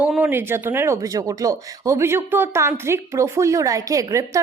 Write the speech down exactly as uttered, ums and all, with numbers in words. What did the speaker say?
যৌন নির্যাতনের অভিযোগ উঠল। অভিযুক্ত তান্ত্রিক প্রফুল্ল রায়কে গ্রেপ্তার।